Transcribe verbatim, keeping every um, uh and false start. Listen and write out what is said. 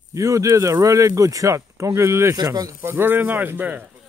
You did a really good shot. Congratulations. Very nice bear.